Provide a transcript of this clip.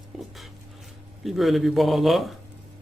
Hop. Bir böyle bir bağla.